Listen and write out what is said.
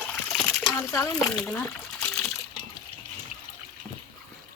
আমার চালাই না।